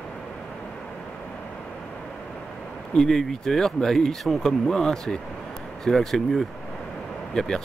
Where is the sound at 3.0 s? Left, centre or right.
Centre.